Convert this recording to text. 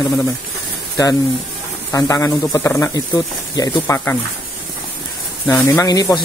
Teman-teman. Dan tantangan untuk peternak itu yaitu pakan. Nah, memang ini posisi.